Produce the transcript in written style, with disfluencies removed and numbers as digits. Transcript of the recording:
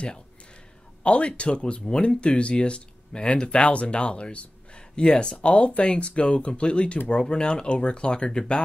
All it took was one enthusiast and $1,000. Yes, all thanks go completely to world-renowned overclocker